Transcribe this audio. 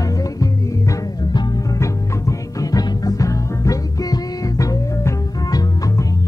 Take it easy. Take it easy.